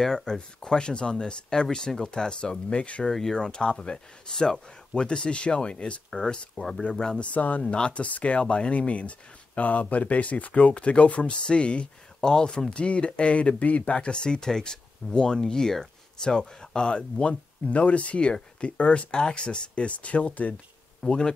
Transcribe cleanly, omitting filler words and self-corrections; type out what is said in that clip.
There are questions on this every single test, so make sure you're on top of it. So what this is showing is Earth's orbit around the sun, not to scale by any means, but it basically to go from C, all from D to A to B back to C takes 1 year. So one notice here, the Earth's axis is tilted. We're going to